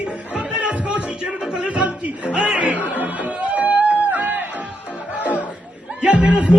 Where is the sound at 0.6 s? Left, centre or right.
Right.